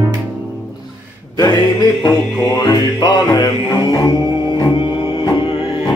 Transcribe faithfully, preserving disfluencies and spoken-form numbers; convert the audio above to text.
Dej mi pokoj, pane můj.